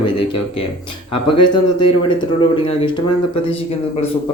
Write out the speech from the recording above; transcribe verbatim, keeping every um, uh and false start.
ചെയ്തേക്കാം. ഓക്കെ, അപ്പോൾ ഗൈസ്, ഇന്നത്തെ പരിപാടി ഇത്രയുള്ളൂ. നിങ്ങൾക്ക് ഇഷ്ടമായെന്ന് പ്രതീക്ഷിക്കുന്നത്. സൂപ്പർ.